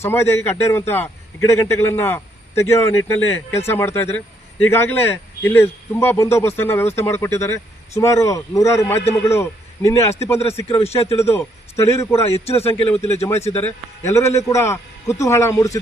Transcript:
ಸಮಾಧಿಗೆ ಅಡ್ಡ ಇರುವಂತಹ ಗಿಡಗಂಟೆಗಳನ್ನ ತೆಗೆಯೋ ನಿಟ್ಟಿನಲ್ಲಿ ಕೆಲಸ ಮಾಡ್ತಾ ಇದ್ದಾರೆ. ಈಗಾಗಲೇ ಇಲ್ಲಿ ತುಂಬಾ ಬಂದೋಬಸ್ತನ್ನ ವ್ಯವಸ್ಥೆ ಮಾಡಿಕೊಟ್ಟಿದ್ದಾರೆ. ಸುಮಾರು ನೂರಾರು ಮಾಧ್ಯಮಗಳು ನಿನ್ನೆ ಅಸ್ಥಿಪಂಜರ ಸಿಕ್ಕಿರೋ ವಿಷಯ ತಿಳಿದು ಸ್ಥಳೀಯರು ಕೂಡ ಹೆಚ್ಚಿನ ಸಂಖ್ಯೆಯಲ್ಲಿ ಇವತ್ತಿಲ್ಲಿ ಜಮಾಯಿಸಿದ್ದಾರೆ. ಎಲ್ಲರಲ್ಲೂ ಕೂಡ ಕುತೂಹಲ ಮೂಡಿಸಿದೆ.